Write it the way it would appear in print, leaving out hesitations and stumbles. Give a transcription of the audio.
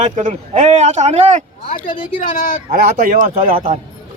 कदम ए आता आण रे. आता देखील राहणार. अरे आता व्यवहार चालू आहे, आता आण.